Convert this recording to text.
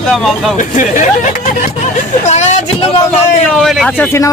আচ্ছা, সিনেমা।